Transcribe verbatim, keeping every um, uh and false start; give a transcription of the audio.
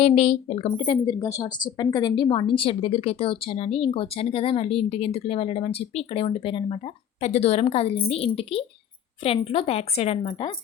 అండి, welcome to Tamil Durga shorts. చెప్పాను కదండి మార్నింగ్ షెడ్ దగ్గరికి అయితే వచ్చానని. ఇంకా వచ్చాను కదా, మళ్ళీ ఇంటికి ఎందుకులే వెళ్ళడం అని చెప్పి ఇక్కడే ఉండిపోయాను అనమాట. పెద్ద దూరం కాదులేండి, ఇంటికి ఫ్రంట్లో బ్యాక్ సైడ్ అనమాట.